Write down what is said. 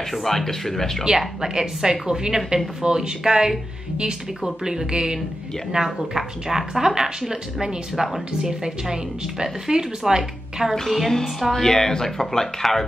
Actual ride goes through the restaurant. Yeah, like it's so cool. If you've never been before, you should go. Used to be called Blue Lagoon, now called Captain Jack's. I haven't actually looked at the menus for that one to see if they've changed, but the food was like Caribbean style. Yeah, it was like proper like